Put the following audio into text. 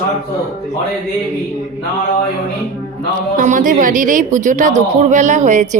হরে দেবী নারায়ণী। আমাদের বাড়ির এই পুজোটা দুপুরবেলা হয়েছে।